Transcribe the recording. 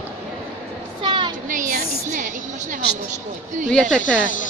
Csak ne ilyen, itt most ne hangoskodj. Üljetek le!